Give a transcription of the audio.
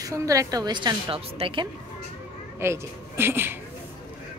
সুন্দর একটা western tops দেখেন, এই যে।